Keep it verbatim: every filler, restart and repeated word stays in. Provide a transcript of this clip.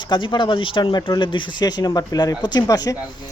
Kazipara bus stand metro রেলের দুশো ছিয়াশি নম্বর পিলারের পশ্চিম পাশে।